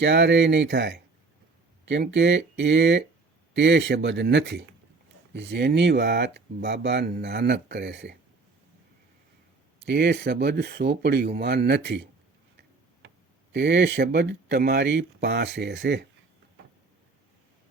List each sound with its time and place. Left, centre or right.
0.0 s speech: right
9.8 s speech: right
13.5 s speech: right